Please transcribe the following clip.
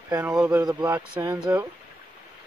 Pan a little bit of the black sands out.